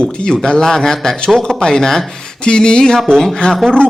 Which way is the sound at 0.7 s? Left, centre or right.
Centre.